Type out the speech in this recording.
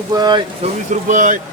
रुपये, 26 रुपये.